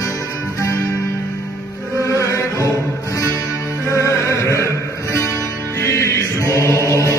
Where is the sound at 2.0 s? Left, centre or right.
Left.